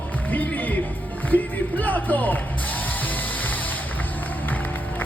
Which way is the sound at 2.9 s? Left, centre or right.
Left.